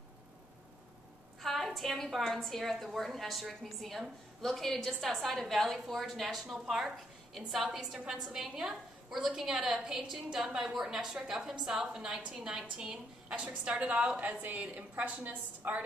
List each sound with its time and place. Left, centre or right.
1.4 s a sound: centre
2.1 s a woman's voice: centre
6.6 s a woman's voice: centre
7.3 s a woman's voice: centre; by 14.2 s right
14.2 s a woman's voice: right